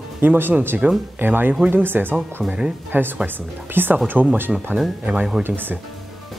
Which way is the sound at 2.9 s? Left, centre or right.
Right.